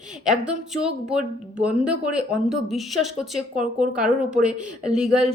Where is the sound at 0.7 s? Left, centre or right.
Centre.